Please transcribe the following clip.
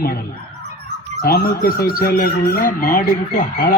ಮಾಡಲ್ಲ. ಸಾಮೂಹಿಕ ಶೌಚಾಲಯಗಳನ್ನ ಮಾಡಿಬಿಟ್ಟು.